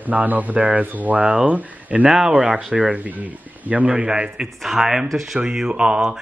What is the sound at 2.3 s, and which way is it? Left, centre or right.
A man's voice, right.